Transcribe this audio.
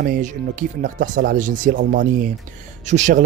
انه كيف انك تحصل على الجنسية الألمانية، شو الشغلات.